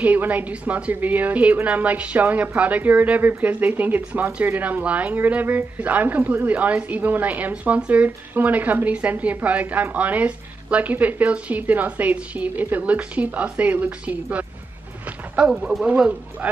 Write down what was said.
Hate when I do sponsored videos. I hate when I'm like showing a product or whatever because they think it's sponsored and I'm lying or whatever. Because I'm completely honest even when I am sponsored. When a company sends me a product, I'm honest. Like if it feels cheap, then I'll say it's cheap. If it looks cheap, I'll say it looks cheap. But oh, whoa, whoa, whoa.